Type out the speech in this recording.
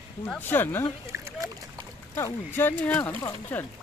Hujan lah. Tak hujan ni ha, nampak hujan.